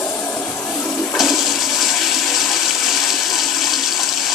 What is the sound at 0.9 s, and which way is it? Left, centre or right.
Toilet flush, left.